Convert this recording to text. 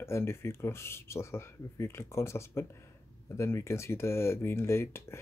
And if you click on suspend, then we can see the green light.